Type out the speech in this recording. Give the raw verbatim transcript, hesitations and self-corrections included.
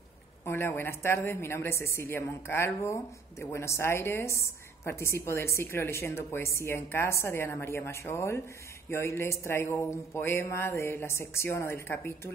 Hola, buenas tardes. Mi nombre es Cecilia Moncalvo, de Buenos Aires. Participo del ciclo Leyendo Poesía en Casa de Ana María Mayol y hoy les traigo un poema de la sección o del capítulo.